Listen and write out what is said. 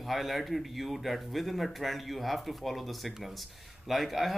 Highlighted you that within a trend you have to follow the signals. Like I have